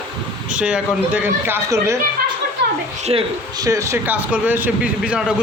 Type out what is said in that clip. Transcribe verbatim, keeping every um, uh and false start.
সে এখন দেখেন কাজ করবে। পাস করতে হবে। সে সে সে কাজ করবে, সে বিছানাটা।